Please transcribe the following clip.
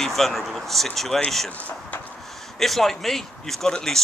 Vulnerable situation. If, like me, you've got at least